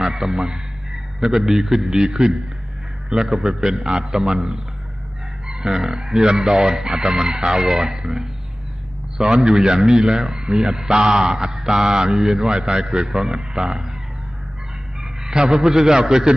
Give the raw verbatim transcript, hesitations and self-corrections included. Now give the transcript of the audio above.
อาตมัน แล้วก็ดีขึ้นดีขึ้น แล้วก็ไปเป็นอาตมัน นิรันดรอาตมันถาวร สอนอยู่อย่างนี้แล้วมีอัตตาอัตตามีเวียนว่ายตายเกิดของอัตตา ถ้าพระพุทธเจ้าเกิดขึ้น